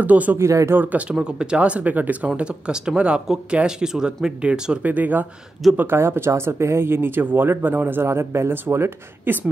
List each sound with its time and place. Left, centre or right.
0.0 s speech: right
0.4 s speech: right
1.1 s speech: centre
4.4 s speech: centre
5.8 s speech: right